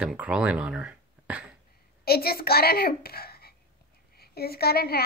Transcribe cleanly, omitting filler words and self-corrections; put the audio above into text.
Them crawling on her. It just got on her. It just got on her.